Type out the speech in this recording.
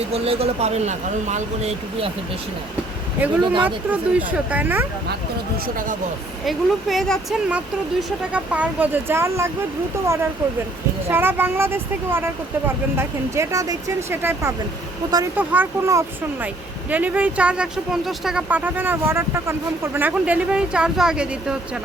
করলে এগুলো পাবেন না, কারণ মালগুলো এইটুকুই আছে, বেশি না। এগুলো মাত্র 200, তাই না? মাত্র 200 টাকা গজ। এগুলো পেয়ে যাচ্ছেন মাত্র 200 টাকা পার গজে। যার লাগবে দ্রুত অর্ডার করবেন, সারা বাংলাদেশ থেকে অর্ডার করতে পারবেন। দেখেন যেটা দেখছেন সেটাই পাবেন, প্রতারিত হওয়ার কোনো অপশন নাই। ডেলিভারি চার্জ 150 টাকা পাঠাবেন আর অর্ডারটা কনফার্ম করবেন। এখন ডেলিভারি চার্জও আগে দিতে হচ্ছে না।